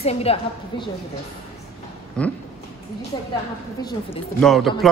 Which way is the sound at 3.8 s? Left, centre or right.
Centre.